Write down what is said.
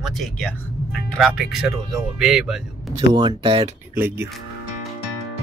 પહોંચી ગયા અને ટ્રાફિક શરૂ, જોવો બે બાજુ. જુવાન ટાયર નીકળી ગયું.